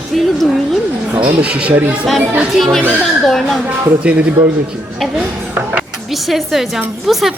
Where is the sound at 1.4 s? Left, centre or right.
Centre.